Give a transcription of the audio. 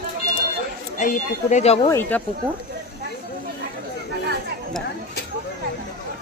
এই পুকুরে যাব, এইটা পুকুর।